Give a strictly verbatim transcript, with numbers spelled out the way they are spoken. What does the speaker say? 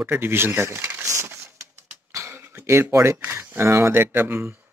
Division থাকে। এরপরে আমাদের একটা।